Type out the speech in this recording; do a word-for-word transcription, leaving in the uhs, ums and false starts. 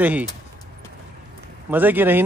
रही, मज़े की रही।